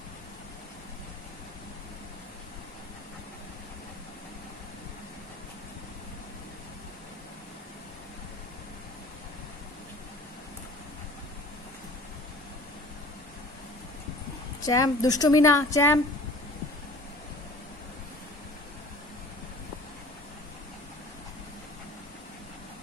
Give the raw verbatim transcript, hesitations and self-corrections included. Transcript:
Champ, দুষ্টুমি না champ.